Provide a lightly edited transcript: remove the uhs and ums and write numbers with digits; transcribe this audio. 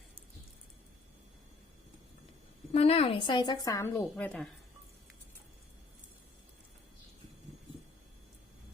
มะนาวนี่ใส่จักสามลูกเลยจ้ะ